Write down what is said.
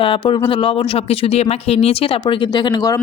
পরিমাণ মতো লবণ সব কিছু দিয়ে মাখিয়ে নিয়েছি। তারপরে কিন্তু এখানে গরম।